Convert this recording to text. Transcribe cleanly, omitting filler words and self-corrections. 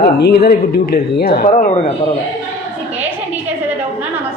நீங்கள் தானே இப்போ டியூட்டியில் இருக்கீங்க. பரவாயில்ல, விடுங்க, பரவாயில்ல. சரி, பேஷண்ட் டீட்டெயில்ஸ் எதாவது டவுட்னா நாங்கள்.